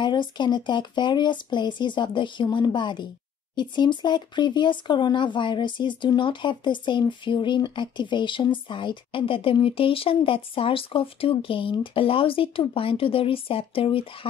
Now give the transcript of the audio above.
Virus can attack various places of the human body. It seems like previous coronaviruses do not have the same furin activation site and that the mutation that SARS-CoV-2 gained allows it to bind to the receptor with